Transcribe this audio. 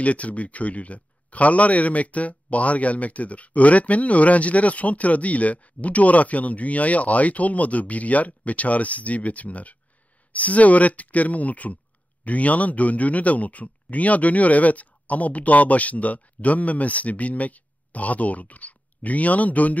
İletir bir köylüyle. Karlar erimekte, bahar gelmektedir. Öğretmenin öğrencilere son tiradı ile bu coğrafyanın dünyaya ait olmadığı bir yer ve çaresizliği betimler. Size öğrettiklerimi unutun. Dünyanın döndüğünü de unutun. Dünya dönüyor evet ama bu dağ başında dönmemesini bilmek daha doğrudur. Dünyanın döndüğünü